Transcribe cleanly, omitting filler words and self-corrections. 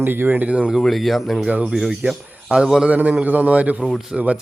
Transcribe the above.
വണ്ടിക്ക് വേണ്ടിയിട്ട് നിങ്ങൾക്ക് വിളിക്കാം, നിങ്ങൾക്കത് ഉപയോഗിക്കാം. അതുപോലെ തന്നെ നിങ്ങൾക്ക് സ്വന്തമായിട്ട് ഫ്രൂട്ട്സ്,